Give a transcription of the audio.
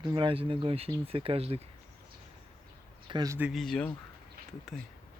W każdym razie no gąsienicę każdy widział. Tutaj.